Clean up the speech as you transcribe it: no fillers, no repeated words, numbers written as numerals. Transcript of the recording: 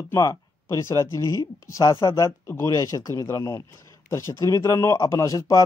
यवतमाळ परिसरातील ही सहा सहा दात गोरे आहे शेतकरी मित्रांनो. तर शेतकरी मित्रांनो, आपण असेच पाहत.